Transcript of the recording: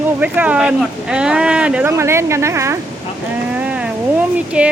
อุบไว้ก่อน เดี๋ยวต้องมาเล่นกันนะคะ โอ้มีเก